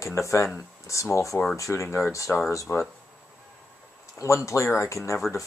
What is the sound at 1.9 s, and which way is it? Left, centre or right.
Speech, left.